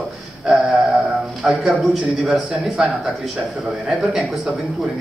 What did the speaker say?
Al Carducci di diversi anni fa è nata Cliché, va bene, perché in questa avventura.